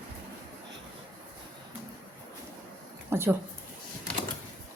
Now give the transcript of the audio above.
જો.